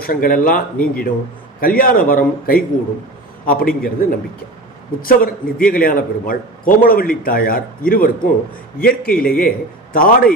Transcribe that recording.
தோஷங்களெல்லாம் நீங்கிடும், கல்யாண வரம் கைகூடும் அப்படிங்கிறது நம்பிக்கை. உற்சவர் நித்திய கல்யாண பெருமாள், கோமளவள்ளி தாயார் இருவருக்கும் இயற்கையிலேயே தாடை